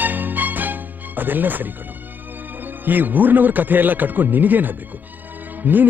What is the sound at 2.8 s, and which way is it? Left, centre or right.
Speech, right.